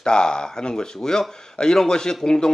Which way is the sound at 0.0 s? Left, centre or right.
Left.